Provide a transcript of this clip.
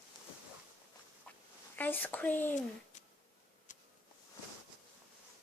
ไอศครีม